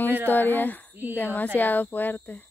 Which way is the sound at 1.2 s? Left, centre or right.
Left.